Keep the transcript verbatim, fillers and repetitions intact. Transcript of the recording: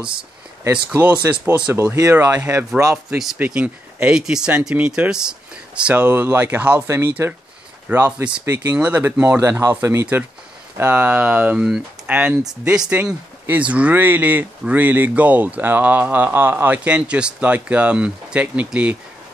As close as possible. Here I have, roughly speaking, eighty centimeters, so like a half a meter, roughly speaking, a little bit more than half a meter. Um, and this thing is really, really gold. Uh, I, I, I can't just like um, technically.